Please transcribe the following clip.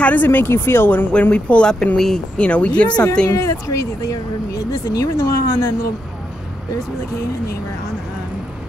How does it make you feel when we pull up and we give something? That's crazy. Like, you ever heard me. Listen, you were the one on that little. There's people that came and they were on.